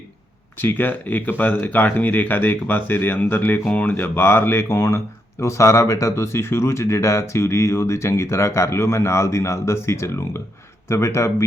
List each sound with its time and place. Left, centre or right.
0.6 s speech: left